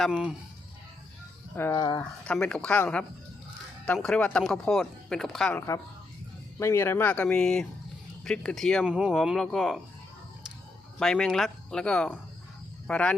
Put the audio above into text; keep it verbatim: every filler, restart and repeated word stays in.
ตำ เอ่อทำเป็นกับข้าวนะครับ ตำเขาเรียกว่าตำข้าวโพดเป็นกับข้าวนะครับ ไม่มีอะไรมากก็มี พริกกระเทียมหัวหอมแล้วก็ ใบแมงลักแล้วก็ ปลาร้า